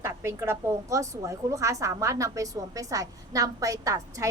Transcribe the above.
ตัดเป็นกระโปรงก็สวย คุณลูกค้าสามารถนำไปสวมไปใส่นำไปตัดใช้